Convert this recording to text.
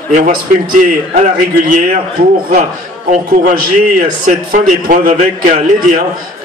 Et on va sprinter à la régulière pour encourager cette fin d'épreuve avec les D1.